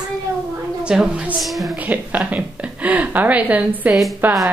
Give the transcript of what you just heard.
I don't want to. Don't want to. Okay, fine. All right, then say bye.